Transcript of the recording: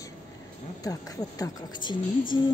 Так, вот так, актинидии.